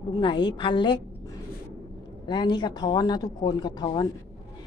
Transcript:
ลุงไหนพันเล็ก และอันนี้กระท้อนนะทุกคนกระท้อน